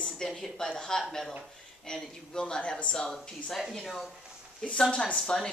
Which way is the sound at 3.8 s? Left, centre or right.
Centre.